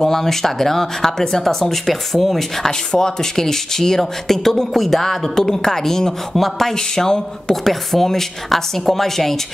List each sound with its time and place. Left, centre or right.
0.0 s speech: centre
6.7 s speech: centre